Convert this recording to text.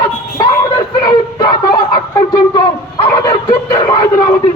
বাংলাদেশ থেকে উৎখাত হওয়ার আগ পর্যন্ত আমাদের যুদ্ধের ময়দানে অবতীর্ণ।